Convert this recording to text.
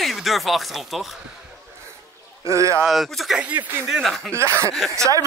Je durft wel achterop, toch? Ja. Hoezo kijk je je vriendin aan? Ja, zij